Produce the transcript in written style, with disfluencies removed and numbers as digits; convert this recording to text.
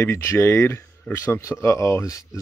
Maybe jade or something. Uh-oh, his